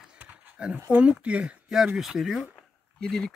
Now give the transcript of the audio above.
Yani onluk diye yer gösteriyor. Yedilik.